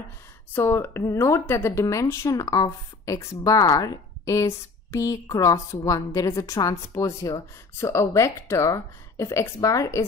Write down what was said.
So note that the dimension of x bar is p cross 1. There is a transpose here. So a vector, if x bar is